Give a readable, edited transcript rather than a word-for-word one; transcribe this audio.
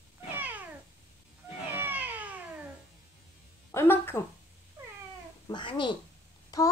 얼만큼? 많이. 더?